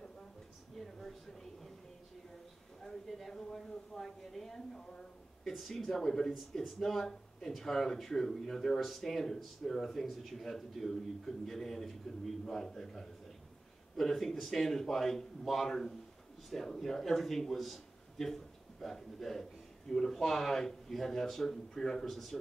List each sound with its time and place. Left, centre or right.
0.7 s a sound: centre
3.1 s speech: centre
5.5 s a man's voice: centre